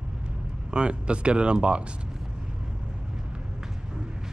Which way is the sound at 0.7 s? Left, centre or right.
Right.